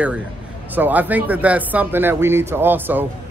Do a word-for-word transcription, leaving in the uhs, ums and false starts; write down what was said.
Area. So I think that that's something that we need to also